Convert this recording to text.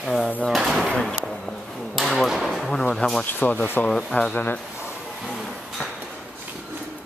No. I wonder how much sawdust all it has in it.